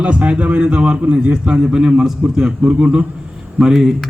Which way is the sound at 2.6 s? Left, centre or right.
Right.